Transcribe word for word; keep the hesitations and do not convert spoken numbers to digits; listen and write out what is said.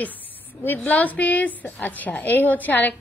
With blouse piece. আচ্ছা, এই হচ্ছে আরেক।